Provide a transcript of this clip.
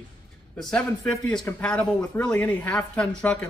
The 750 is compatible with really any half-ton truck and